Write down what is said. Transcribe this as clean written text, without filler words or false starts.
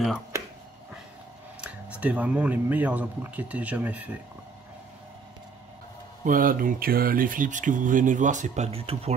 C'était vraiment les meilleures ampoules qui étaient jamais faites, quoi. Voilà, donc les Philips que vous venez de voir, c'est pas du tout pour